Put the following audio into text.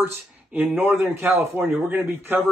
In Northern California. We're going to be covering